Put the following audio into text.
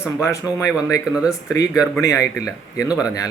സംഭാഷണവുമായി വന്നേക്കുന്നത് സ്ത്രീ ഗർഭിണിയായിട്ടില്ല എന്ന് പറഞ്ഞാൽ.